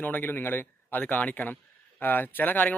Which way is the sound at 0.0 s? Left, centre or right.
Left.